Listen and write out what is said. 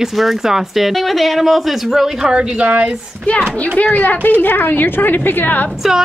We're exhausted. Playing with animals is really hard, you guys. Yeah, you carry that thing down, you're trying to pick it up. So